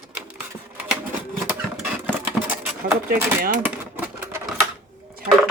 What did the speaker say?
가급적이면 잘.